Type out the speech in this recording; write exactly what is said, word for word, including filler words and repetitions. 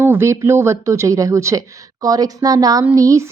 વેપલો વધતો જઈ રહ્યો છે. કોરેક્સના નામની.